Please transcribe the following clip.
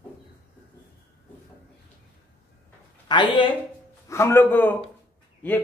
आइए हम लोग ये।